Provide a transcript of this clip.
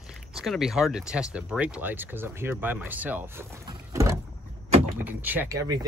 It's gonna be hard to test the brake lights because I'm here by myself. But we can check everything.